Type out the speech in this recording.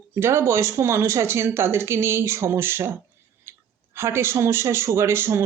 যারা বয়স্ক মানুষ আছেন তাদেরকে নিয়েই সমস্যা, হার্টের সমস্যা, সুগারের সমস্যা।